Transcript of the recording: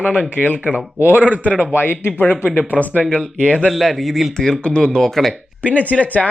കാണണം, കേൾക്കണം. ഓരോരുത്തരുടെ വയറ്റിപ്പഴപ്പിന്റെ പ്രശ്നങ്ങൾ ഏതെല്ലാം രീതിയിൽ തീർക്കുന്നു എന്ന് നോക്കണേ. പിന്നെ ചില